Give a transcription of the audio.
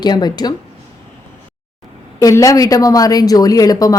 പറ്റും. എല്ലാ വീട്ടമ്മമാരുടെയും ജോലി എളുപ്പമാ.